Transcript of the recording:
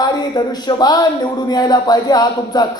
आणि धनुष्यबाण निवडून यायला पाहिजे, हा तुमचा.